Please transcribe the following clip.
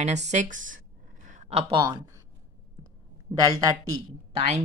-6 upon delta t, time.